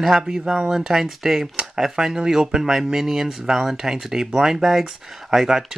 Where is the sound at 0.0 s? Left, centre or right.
Centre.